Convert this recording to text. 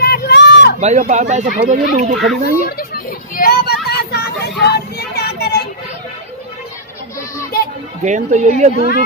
भाई अब बार बार से खड़ो, ये दूर दूर खड़ी नहीं है। गेम तो यही है, दूर दूर।